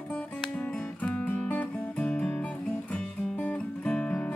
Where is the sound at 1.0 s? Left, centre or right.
Left.